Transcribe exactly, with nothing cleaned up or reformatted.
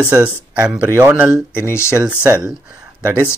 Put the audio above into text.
This is embryonal initial cell, that is.